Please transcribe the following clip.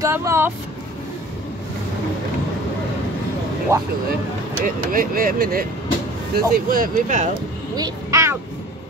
Go off. Actually, wait a minute. Does it work without? Without.